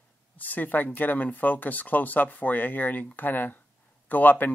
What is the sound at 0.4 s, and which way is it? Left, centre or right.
Speech, left.